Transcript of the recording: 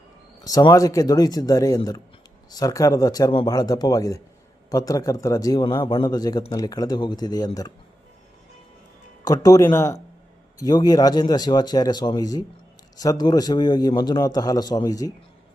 ಸಮಾಜಕ್ಕೆ ದುಡಿಯುತ್ತಿದ್ದಾರೆ ಎಂದರು. ಸರ್ಕಾರದ ಚರ್ಮ ಬಹಳ ದಪ್ಪವಾಗಿದೆ. ಪತ್ರಕರ್ತರ ಜೀವನ ಬಣ್ಣದ ಜಗತ್ತಿನಲ್ಲಿ ಕಳೆದು ಹೋಗುತ್ತಿದೆ ಎಂದರು. ಕೊಟ್ಟೂರಿನ ಯೋಗಿ ರಾಜೇಂದ್ರ ಶಿವಾಚಾರ್ಯ ಸ್ವಾಮೀಜಿ, ಸದ್ಗುರು ಶಿವಯೋಗಿ ಮಂಜುನಾಥ ಹಾಲ ಸ್ವಾಮೀಜಿ.